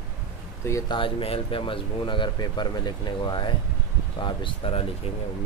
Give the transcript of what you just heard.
तो ये ताजमहल पे मजमून अगर पेपर में लिखने को आए तो आप इस तरह लिखेंगे।